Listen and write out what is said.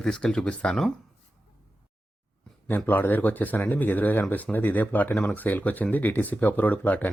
తీసుకెళ్ళి చూపిస్తాను. నేను ప్లాట్ దగ్గరికి వచ్చేసానండి. మీకు ఎదురుగా కనిపిస్తుంది కదా, ఇదే ప్లాట్ అండి మనకు సేల్కి వచ్చింది. DTCP approved plot.